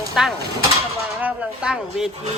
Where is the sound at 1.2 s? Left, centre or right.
Right.